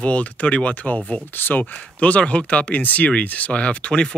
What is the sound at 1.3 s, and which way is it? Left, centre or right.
Speech, left.